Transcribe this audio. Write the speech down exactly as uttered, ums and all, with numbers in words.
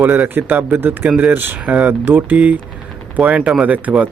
বলে রাখি, তাপবিদ্যুৎ কেন্দ্রের দুটি পয়েন্ট আমরা দেখতে পাচ্ছি।